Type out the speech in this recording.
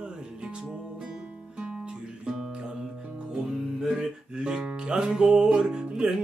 Kärleksår. Ty lyckan kommer, lyckan går, den.